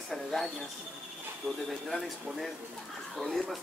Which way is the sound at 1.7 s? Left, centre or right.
Centre.